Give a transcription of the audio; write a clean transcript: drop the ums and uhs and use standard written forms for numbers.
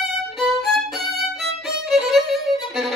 (no speech)